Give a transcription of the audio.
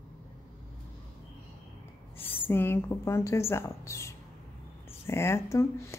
5 pontos altos, certo?